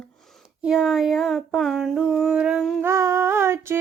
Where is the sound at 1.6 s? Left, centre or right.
Centre.